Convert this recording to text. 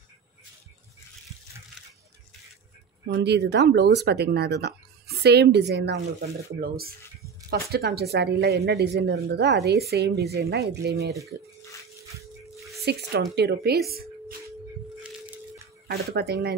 முந்தி இதுதான், ப்ளவுஸ் பார்த்திங்கன்னா அதுதான் சேம் டிசைன் தான் உங்களுக்கு வந்திருக்கு. ப்ளவுஸ் ஃபஸ்ட்டு காமிச்ச சாரியில் என்ன டிசைன் இருந்ததோ அதே சேம் டிசைன் தான் இதுலேயுமே இருக்குது. 620 ருபீஸ். அடுத்து பார்த்திங்கன்னா.